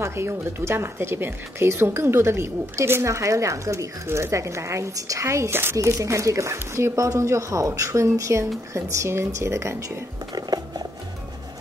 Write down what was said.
可以用我的独家码，在这边可以送更多的礼物。这边呢还有两个礼盒，再跟大家一起拆一下。第一个先看这个吧，这个包装就好春天，很情人节的感觉。